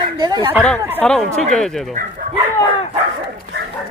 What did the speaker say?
내가 사람 엄청 좋아해, 쟤도.